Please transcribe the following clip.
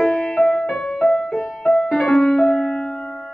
(no speech)